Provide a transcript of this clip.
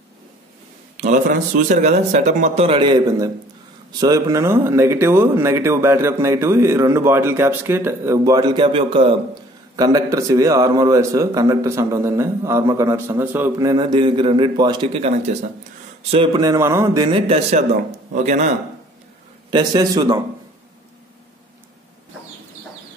Hello friends, చూశారు కదా, setup మొత్తం రెడీ అయిపోయింది. సో ఇప్పుడు నేను నెగిటివ్ బ్యాటరీ యొక్క నెగిటివ్, ఈ రెండు బాటిల్ క్యాప్స్కి బాటిల్ క్యాప్ యొక్క కండక్టర్స్ ఇవి, armour wires conductors అంటుంది, ఆర్మర్ కండక్టర్స్ అంటుంది. సో ఇప్పుడు నేను దీనికి రెండింటి పాజిటివ్కి కనెక్ట్ చేశాను. సో ఇప్పుడు మనం దీన్ని టెస్ట్ చేద్దాం, ఓకేనా? టెస్ట్ చేసి చూద్దాం.